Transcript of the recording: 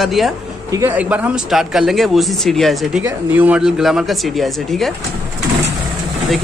दिया, ठीक है। एक बार हम स्टार्ट कर लेंगे उसी CDI से, ठीक है, new model glamour का CDI से, ठीक है। देखिए।